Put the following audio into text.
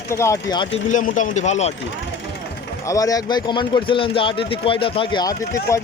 টাকা আটি, আটিগুলো মোটামুটি ভালো আটি। আবার এক ভাই কমেন্ট করছিলেন যে আটিতে কয়টা থাকে, আটিতে কয়টা।